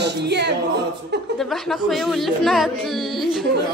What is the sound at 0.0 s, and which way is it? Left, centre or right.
Speech, right.